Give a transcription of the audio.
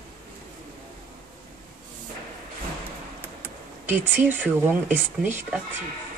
Die Zielführung ist nicht aktiv.